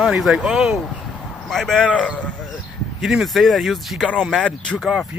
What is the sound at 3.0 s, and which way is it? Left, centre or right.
Speech, centre.